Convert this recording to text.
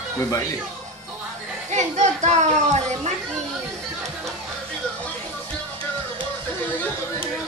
Buen baile. Toto de Maki.